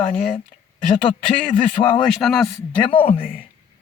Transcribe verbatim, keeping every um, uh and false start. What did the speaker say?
Że to Ty wysłałeś na nas demony.